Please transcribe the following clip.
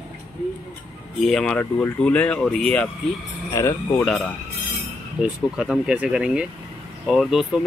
ये हमारा dual tool है और ये आपकी एरर कोड आ रहा है। तो इसको ख़त्म कैसे करेंगे। और दोस्तों।